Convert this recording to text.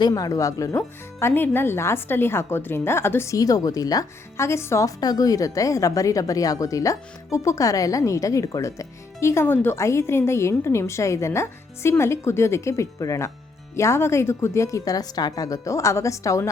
ಮಾಡುವಾಗ್ಲೂ ಪನ್ನೀರ್ನ ಲಾಸ್ಟಲ್ಲಿ ಹಾಕೋದ್ರಿಂದ ಅದು ಸೀದೋಗೋದಿಲ್ಲ, ಹಾಗೆ ಸಾಫ್ಟಾಗೂ ಇರುತ್ತೆ, ರಬ್ಬರಿ ರಬ್ಬರಿ ಆಗೋದಿಲ್ಲ, ಉಪ್ಪು ಖಾರ ಎಲ್ಲ ನೀಟಾಗಿ ಹಿಡ್ಕೊಳ್ಳುತ್ತೆ. ಈಗ ಒಂದು 5ರಿಂದ 8 ನಿಮಿಷ ಇದನ್ನು ಸಿಮ್ಮಲ್ಲಿ ಕುದಿಯೋದಕ್ಕೆ ಬಿಟ್ಬಿಡೋಣ. ಯಾವಾಗ ಇದು ಕುದಿಯೋಕ್ಕೆ ಈ ಥರ ಸ್ಟಾರ್ಟ್ ಆಗುತ್ತೋ ಆವಾಗ ಸ್ಟವ್ನ